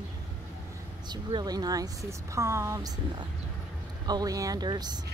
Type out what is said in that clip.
It's really nice, these palms and the oleanders.